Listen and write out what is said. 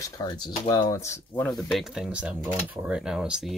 Cards as well. It's one of the big things that I'm going for right now is the